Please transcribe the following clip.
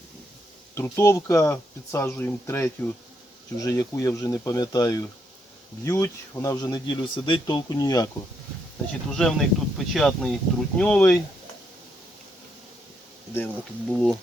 Трутовка, підсаджуємо третю, чи вже яку, я вже не пам'ятаю. Б'ють, вона вже неділю сидить, толку ніякого. Значить, вже в них тут печатний трутньовий. Де воно тут було?